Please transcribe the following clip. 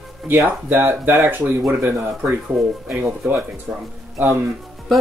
Yeah, that actually would have been a pretty cool angle to go at things from. But